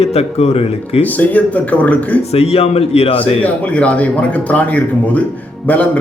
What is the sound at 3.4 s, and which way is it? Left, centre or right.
Speech, left.